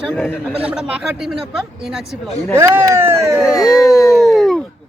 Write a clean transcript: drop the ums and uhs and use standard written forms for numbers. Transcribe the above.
അപ്പൊ നമ്മുടെ മഹാ ടീമിനൊപ്പം ഈനാച്ചി ബ്ലോഗ്.